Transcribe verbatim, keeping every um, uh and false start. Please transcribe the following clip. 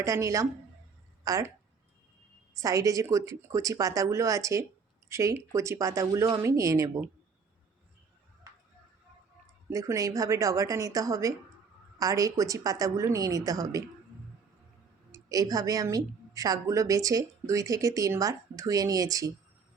নিলাম, আর সাইডে যে কচি পাতাগুলো আছে সেই কচি পাতাগুলো আমি নিয়ে নেব। দেখুন, এইভাবে ডগাটা নিতে হবে আর এই কচি পাতাগুলো নিয়ে নিতে হবে। এইভাবে আমি শাকগুলো বেছে দুই থেকে তিনবার ধুয়ে নিয়েছি।